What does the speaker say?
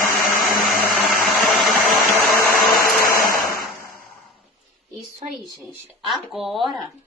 Isso aí, gente. Agora,